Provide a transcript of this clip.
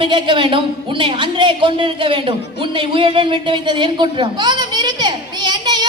கேட்க வேண்டும். உன்னை அன்றே கொண்டிருக்க வேண்டும். உன்னை உயிருடன் விட்டு வைத்தது என் குற்றம். போதும், நிறுத்து. நீ என்னையோ